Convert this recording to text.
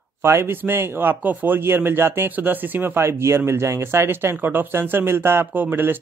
5 इसमें आपको 4 गियर मिल जाते हैं, 110 सीसी में 5 गियर मिल जाएंगे। Side stand cut off sensor मिलता है आपको, मिडिल।